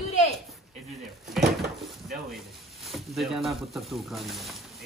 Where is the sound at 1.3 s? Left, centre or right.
Centre.